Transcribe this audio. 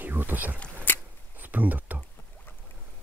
言おうとしたらスプーンだった。